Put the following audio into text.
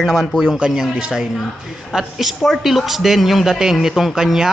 Naman po yung kanyang design. At sporty looks din yung dating nitong kanyang